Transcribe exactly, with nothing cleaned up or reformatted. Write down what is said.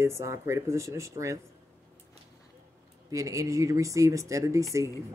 Is uh, create a position of strength. Being the energy to receive instead of deceive.